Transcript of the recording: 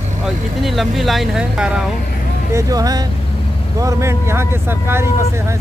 और इतनी लंबी लाइन है। आ रहा हूँ, ये जो है गवर्नमेंट यहाँ के सरकारी बसें हैं।